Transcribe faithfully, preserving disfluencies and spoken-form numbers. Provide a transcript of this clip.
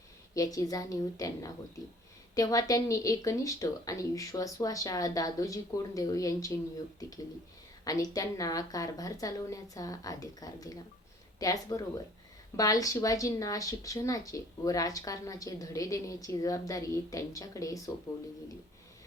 याची जाणीव त्यांना होती. तेव्हा त्यांनी एकनिष्ठ आणि विश्वासू अशा दादोजी कोंडदेव यांची नियुक्ती केली आणि त्यांना कारभार चालवण्याचा अधिकार दिला. त्याचबरोबर बाल शिवाजींना शिक्षणाचे व राजकारणाचे धडे देण्याची जबाबदारी त्यांच्याकडे सोपवली गेली.